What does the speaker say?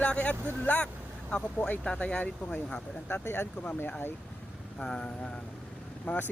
Lucky at good luck! Ako po ay tatayarin po ngayong hapon. Ang tatayaan ko mamaya ay mga